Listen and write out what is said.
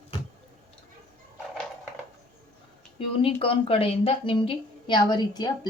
Unicorn ಕಡೆಯಿಂದ ನಿಮಗೆ ಯಾವ ರೀತಿಯ.